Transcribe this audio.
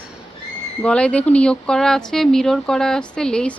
গলায় দেখুন ইয়োক করা আছে, মিরর করা আছে, লেস।